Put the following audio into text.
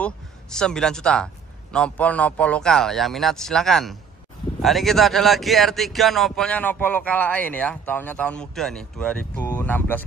9 juta. Nopol-nopol lokal, yang minat silakan. Nah, ini kita ada lagi R3, nopolnya nopol lokal AE ini ya. Tahunnya tahun muda nih, 2016.